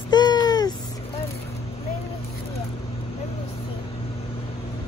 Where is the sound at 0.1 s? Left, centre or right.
Centre.